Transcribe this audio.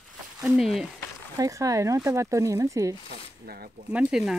อันนี้คล้ายๆ เนาะ แต่ว่าตัวนี้มันสิ ครับ หนากว่า มันสิหนา